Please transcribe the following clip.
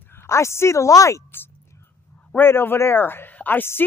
I see the light right over there. I see.